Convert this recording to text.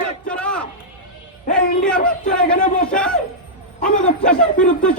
বাচ্চারা, এই ইন্ডিয়ার বাচ্চারা এখানে বসে আমাদের দেশের বিরুদ্ধে।